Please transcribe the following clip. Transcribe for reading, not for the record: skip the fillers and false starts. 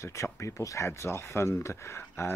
To chop people's heads off and